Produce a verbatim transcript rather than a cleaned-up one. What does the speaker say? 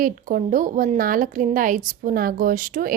ಇಟ್ಕೊಂಡು ಒಂದು ನಾಲ್ಕರಿಂದ ಐದು ಸ್ಪೂನ್ ಆಗುವಷ್ಟು.